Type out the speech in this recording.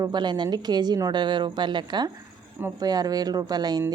రూపాయలు అయిందండి. కేజీ 120 రూపాయలు లెక్క 36,000 రూపాయలు అయింది.